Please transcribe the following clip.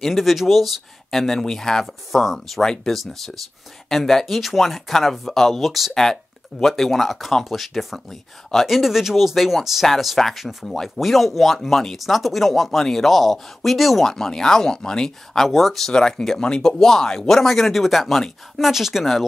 Individuals, and then we have firms, right? Businesses. And that each one kind of looks at what they want to accomplish differently. Individuals, they want satisfaction from life. We don't want money. It's not that we don't want money at all. We do want money. I want money. I work so that I can get money. But why? What am I going to do with that money? I'm not just going to